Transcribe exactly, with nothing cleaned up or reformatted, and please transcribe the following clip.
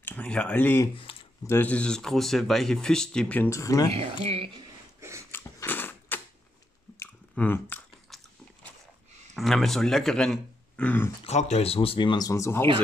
Ja, Ali, da ist dieses große, weiche Fischstäbchen drin. Hm. Ja, mit so leckeren mm, Cocktailsauce, wie man es von zu Hause